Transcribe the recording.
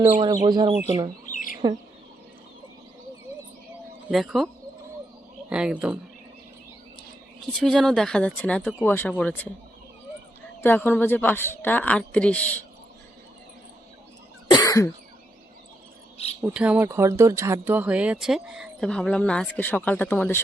মানে বোঝার মতো না। দেখো একদম কিছুই যেন দেখা যাচ্ছে না, এত কুয়াশা পড়েছে। তো এখন বাজে 5:38। উঠে আমার ঘরদোর ঝাড় দেওয়া হয়ে গেছে। তো ভাবলাম না আজকে সকালটা তোমাদের।